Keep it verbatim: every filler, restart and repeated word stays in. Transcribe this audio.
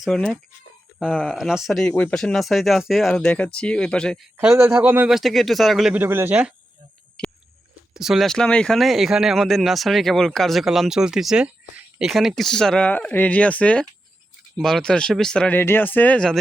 অনেক নার্সারি ওই পাশের নার্সারিতে আছে, আরও দেখাচ্ছি ওই পাশে। খালি থাকো, আমি ওই পাশ থেকে একটু চারাগুলো ভিডিও করে আসি। হ্যাঁ, তো চলে আসলাম এইখানে। এখানে আমাদের নার্সারি কেবল কার্যকলাপ চলতেছে। এখানে কিছু চারা রেডি আছে, বারো তেরোশো পিস চারা রেডি আছে যাদের।